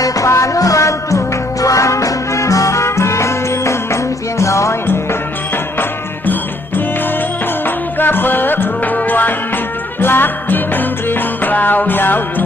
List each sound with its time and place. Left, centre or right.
0.0 s music: left
7.6 s music: left